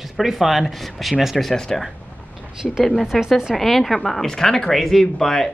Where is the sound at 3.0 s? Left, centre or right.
Centre.